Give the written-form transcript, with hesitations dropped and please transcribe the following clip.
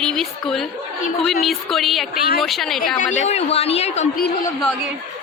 School খুবই miss করি, একটা ইমোশন এটা আমাদের। 1 ইয়ার কমপ্লিট হলো ব্লগের।